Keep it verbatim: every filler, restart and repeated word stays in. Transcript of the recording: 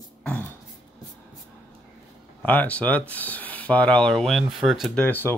All right, so that's five dollar win for today so